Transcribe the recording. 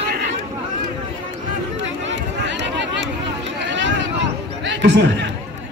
Sir.